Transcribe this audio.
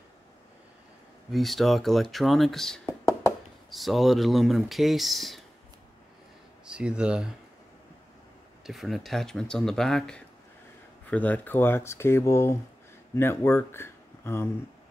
VStock Electronics, solid aluminum case. See the different attachments on the back for that coax cable network.